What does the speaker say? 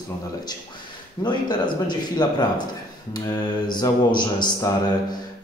Stronę leciał. No i teraz będzie chwila prawdy. Założę stare.